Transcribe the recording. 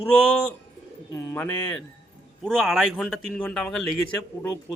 পুরো 2.5 ঘন্টা 3 ঘন্টা আমাকে লেগেছে পুরো।